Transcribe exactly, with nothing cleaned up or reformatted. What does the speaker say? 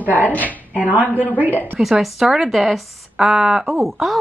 Bed, and I'm gonna read it. Okay, so I started this, uh, oh, oh.